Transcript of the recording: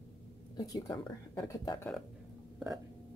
A cucumber. I gotta cut that cut up. But.